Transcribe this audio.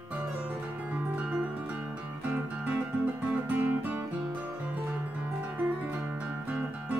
(no speech)